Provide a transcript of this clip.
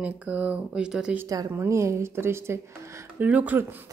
Că își dorește armonie, își dorește lucruri.